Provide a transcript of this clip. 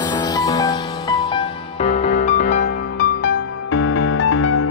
(no speech)